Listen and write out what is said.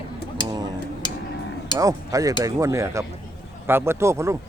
เอาใครอยากได้งวดเนี่ยครับ ฝากเบอร์โทรพ่อลุง